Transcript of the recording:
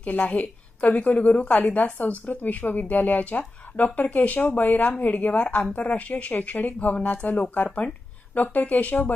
केलं आहे. कविकुलगुरू कालिदास संस्कृत विश्वविद्यालयाच्या डॉक्टर केशव बळीराम हेडगेवार आंतरराष्ट्रीय शैक्षणिक भवनाचं लोकार्पण डॉक्टर केशव.